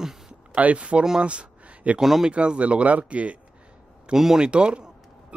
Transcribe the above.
Hay formas económicas de lograr que un monitor.